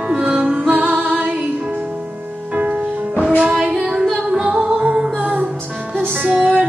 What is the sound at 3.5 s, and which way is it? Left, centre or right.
Female singing, centre.